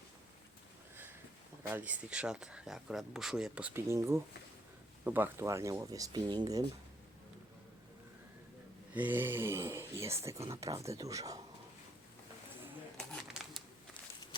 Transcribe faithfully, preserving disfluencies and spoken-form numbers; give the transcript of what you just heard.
Realistic Shad. Ja akurat buszuję po spinningu, no bo aktualnie łowię spinningiem. Jest tego naprawdę dużo.